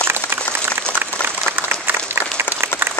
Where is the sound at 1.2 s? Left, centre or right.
Right.